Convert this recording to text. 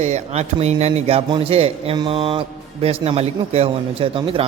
8 મહિનાની ગાભણ છે એમ ભેંસના માલિકનું કહેવાનું છે. તો મિત્રો.